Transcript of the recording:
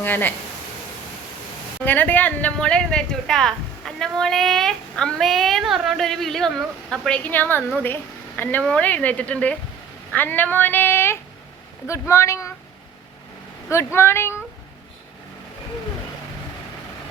അങ്ങനെ അങ്ങനെ ദേ അന്നമോളെ എഴുന്നേറ്റു കേട്ടാ. അന്നമോളെ അമ്മേന്ന് പറഞ്ഞോണ്ട് ഒരു വിളി വന്നു. അപ്പോഴേക്ക് ഞാൻ വന്നു. ദേ അന്നമോളെ എഴുന്നേറ്റിട്ടുണ്ട്. അന്നമോനെ, good morning, good morning.